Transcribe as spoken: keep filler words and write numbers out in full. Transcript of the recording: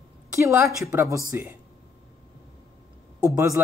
Quilate pra você. O Buzz.